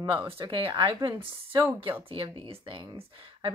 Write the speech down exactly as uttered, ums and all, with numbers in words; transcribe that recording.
Most, okay? I've been so guilty of these things. I've